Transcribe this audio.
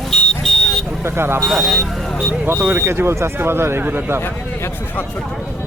গুড়টা কার আপনার? কত করে কেজি বলছে আজকে বাজারে এই গুড়ের দাম? 167।